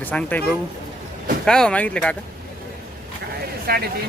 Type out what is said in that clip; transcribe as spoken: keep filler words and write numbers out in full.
सांगताय, बघू. काय हो मागितले काका? साडेतीन.